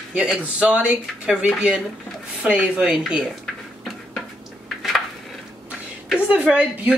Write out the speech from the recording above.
Your exotic Caribbean flavor in here. This is a very beautiful.